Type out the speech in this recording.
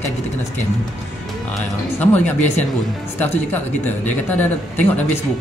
Kan kita kena scam. Sama dengan BSN pun. Staff tu cakap kat kita, dia kata ada tengok dalam Facebook.